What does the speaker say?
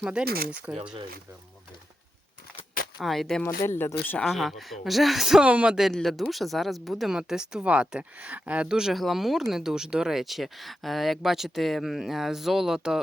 Модель мені сказати. Я вже йде модель. А, йде модель для душу. Ага. Вже готова. Вже готова модель для душу. Зараз будемо тестувати. Дуже гламурний душ, до речі. Як бачите, золото.